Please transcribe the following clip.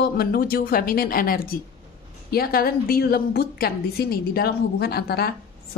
Menuju feminine energy. Ya, kalian dilembutkan di sini di dalam hubungan antara.